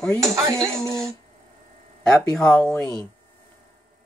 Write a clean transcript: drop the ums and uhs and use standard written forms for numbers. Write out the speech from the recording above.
Are you kidding me? Happy Halloween.